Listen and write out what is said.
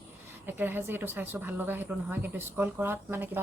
একেৰাহে যে এইটো চাইছোঁ ভাল লগা সেইটো নহয়, কিন্তু স্ক্ৰল কৰাত মানে কিবা।